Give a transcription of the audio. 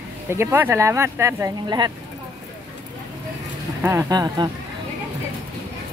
Sige po, salamat sir sa inyong lahat.